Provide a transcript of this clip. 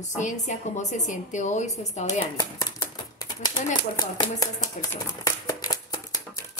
Conciencia, cómo se siente hoy, su estado de ánimo. Muéstrame, por favor, cómo está esta persona.